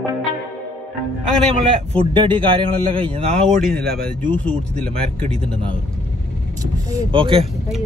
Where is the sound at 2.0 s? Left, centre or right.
Centre.